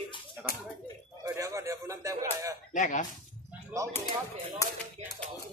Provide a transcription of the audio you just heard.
เดี๋ยวก่อนเดี๋ยวผมนับแต้มก่อนเลย แรกเหรอ